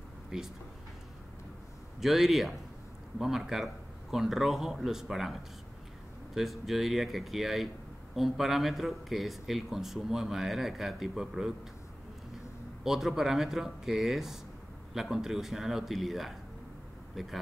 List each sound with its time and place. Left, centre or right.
0.3 s speech: centre
2.0 s speech: centre
12.8 s speech: centre